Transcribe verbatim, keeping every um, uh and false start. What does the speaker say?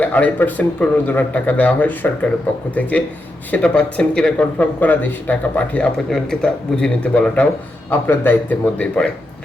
আড়াই পার্সেন্ট প্রণোদনার টাকা দেওয়া হয় সরকারের পক্ষ থেকে, সেটা পাচ্ছেন কিনা কনফার্ম করা, দেশে টাকা পাঠিয়ে আপনজনকে তা বুঝে নিতে বলাটাও আপনার দায়িত্বের মধ্যেই পড়ে।